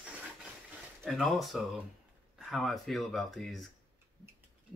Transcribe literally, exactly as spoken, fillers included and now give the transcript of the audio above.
And also how I feel about these.